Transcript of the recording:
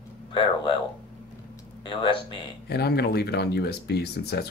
Parallel. USB. And I'm going to leave it on USB since that's